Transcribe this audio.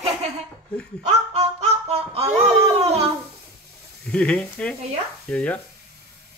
Ya ya. Ya ya.